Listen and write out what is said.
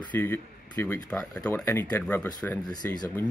A few weeks back, I don't want any dead rubbers for the end of the season. We